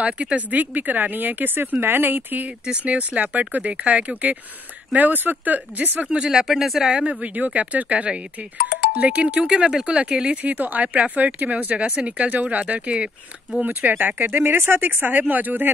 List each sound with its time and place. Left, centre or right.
0.0 s speech: right
2.8 s speech: right
6.0 s speech: centre
6.4 s speech: centre
7.2 s speech: right
10.4 s speech: right
13.6 s speech: right